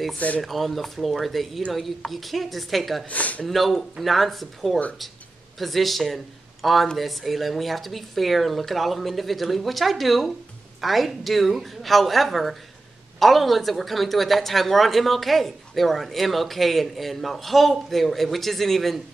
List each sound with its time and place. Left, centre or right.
0.4 s a woman's voice: centre
3.1 s speech: left
3.4 s a woman's voice: centre